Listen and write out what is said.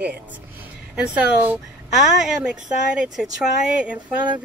And so I am excited to try it in front of